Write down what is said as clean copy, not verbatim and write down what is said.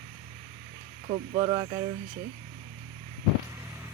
খুব বড় আকারের হয়েছে।